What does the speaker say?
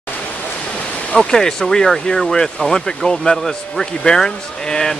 Okay, so we are here with Olympic gold medalist Ricky Berens, and